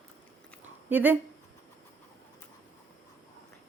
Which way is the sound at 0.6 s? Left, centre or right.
Centre.